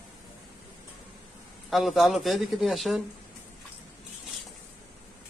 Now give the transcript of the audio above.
আলোতে আলোতে এদিকে নিয়ে আসেন।